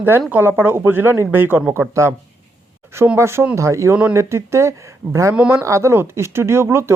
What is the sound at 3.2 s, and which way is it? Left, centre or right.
Speech, right.